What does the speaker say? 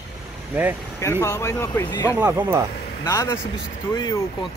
Né? Quero falar mais uma coisinha. Vamos lá, vamos lá. Nada substitui o contato.